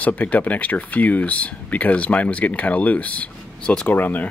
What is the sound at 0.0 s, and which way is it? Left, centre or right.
Speech, left.